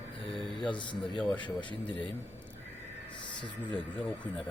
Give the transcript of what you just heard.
Yazısını da yavaş yavaş indireyim. Siz güzel güzel okuyun efendim.